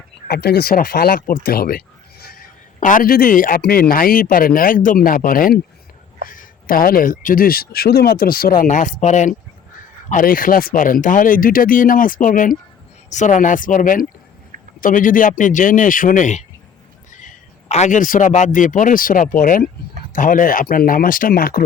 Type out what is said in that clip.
আপনাকে সূরা ফালাক পড়তে হবে। আর যদি আপনি নাই পারেন, একদম না পারেন, তাহলে যদি শুধুমাত্র সূরা নাস পারেন আর ইখলাস পারেন, তাহলে এই দুইটা দিয়ে নামাজ পড়বেন, সূরা নাস পড়বেন। তবে যদি আপনি জেনে শুনে আগের সূরা বাদ দিয়ে পরের সূরা পড়েন, তাহলে আপনার নামাজটা মাকরুহ।